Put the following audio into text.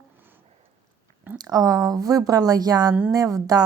Вибрала я невдало.